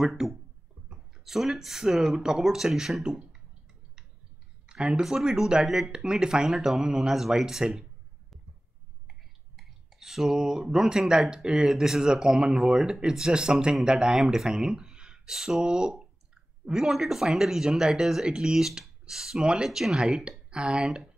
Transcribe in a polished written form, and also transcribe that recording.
With 2. So let's talk about solution 2. And before we do that, let me define a term known as white cell. So don't think that this is a common word. It's just something that I am defining. So we wanted to find a region that is at least small h in height and